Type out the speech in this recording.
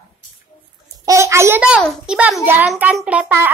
Ayo dong, Ibam, jalankan kereta.